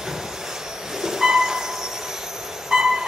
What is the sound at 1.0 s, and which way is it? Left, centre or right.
Vehicle, centre.